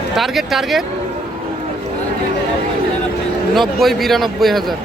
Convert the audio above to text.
Target 90-92 হাজার।